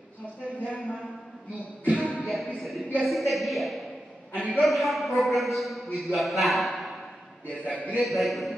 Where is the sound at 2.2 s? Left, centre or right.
Centre.